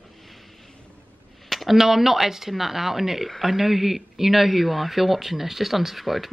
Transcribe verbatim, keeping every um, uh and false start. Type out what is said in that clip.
And no, I'm not editing that out, and it, I know who you know who you are. If you're watching this, just unsubscribe to me.